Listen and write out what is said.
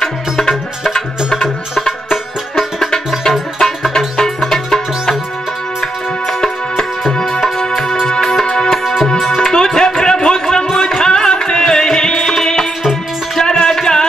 तुझे प्रभु समझाते ही जरा।